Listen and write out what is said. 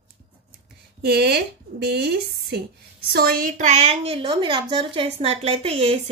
ABC. So ఈ ట్రయాంగిల్లో మీరు observe చేసినట్లయితే ఏసీ.